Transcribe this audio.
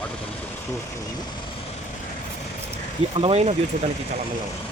Water వస్తూ వస్తుంది. ఈ అందమైన వ్యూ చూడడానికి చాలా అందంగా ఉంది.